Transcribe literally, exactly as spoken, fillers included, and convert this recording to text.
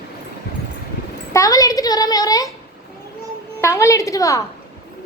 Towel எடுத்துட்டு வராமே அவரே, towel எடுத்துட்டு வா.